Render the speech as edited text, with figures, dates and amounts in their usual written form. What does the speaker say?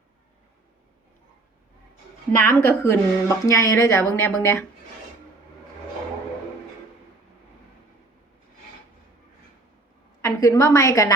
หนามก็ขึ้นบักใหญ่เลยจ้ะ เบิ่งแหน่ เบิ่งแหน่ อันขึ้นมาใหม่ก็หน